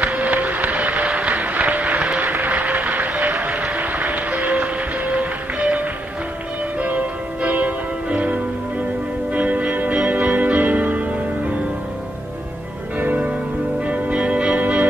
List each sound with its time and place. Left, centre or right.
0.0 s music: right
2.2 s a sound: right
3.7 s music: right
6.8 s change ringing: right
9.3 s music: right
13.0 s music: right